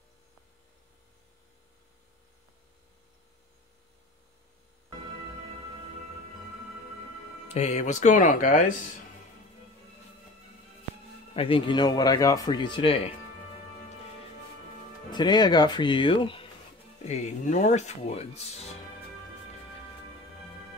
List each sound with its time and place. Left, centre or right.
7.4 s speech: left
11.3 s speech: left
15.0 s speech: centre